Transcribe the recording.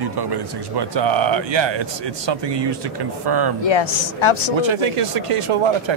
You talk about these things, but yeah, it's something you use to confirm. Yes, absolutely. Which I think is the case with a lot of